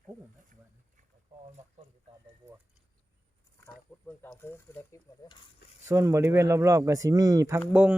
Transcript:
กุ้งนะ ปลาค่อมักซ่อนอยู่ตามใบบัว หาขุดเบิ่งตามฮูคือได้คลิปมาเด้อ ส่วนบริเวณรอบๆ ก็สิมีผักบง